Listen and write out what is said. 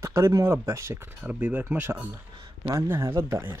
تقريبا مربع الشكل، ربي يبارك ما شاء الله. وعندنا هذا الدائري.